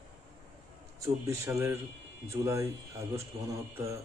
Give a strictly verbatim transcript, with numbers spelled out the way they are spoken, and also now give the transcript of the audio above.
চব্বিশ সালের July August গণহত্যা।